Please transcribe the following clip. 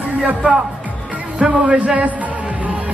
Il n'y a pas de mauvais gestes.